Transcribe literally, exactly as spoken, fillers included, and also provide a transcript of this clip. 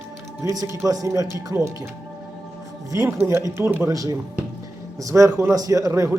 Дивіться, які класні м'які кнопки. Вімкнення і турборежим. Зверху у нас є регулювання.